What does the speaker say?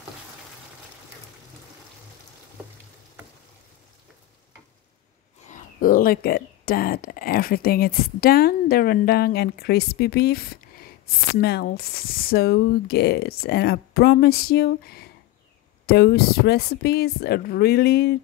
Look at that, everything is done. The rendang and crispy beef smells so good, and I promise you those recipes are really